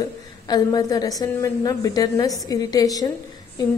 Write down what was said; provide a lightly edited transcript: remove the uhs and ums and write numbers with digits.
அது மாதிரி தான் ரெசன்மெண்ட்னா பிட்டர்னஸ், இரிட்டேஷன்.